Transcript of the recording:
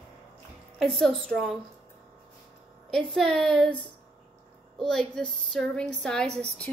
It's so strong. It says, like, the serving size is 2